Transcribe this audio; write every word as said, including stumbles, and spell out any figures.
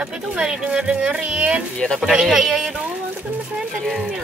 Tapi tuh nggak didengar-dengerin. Iya, tapi kan iya iya iya doang. Tapi Mas Ryan tadi Iya.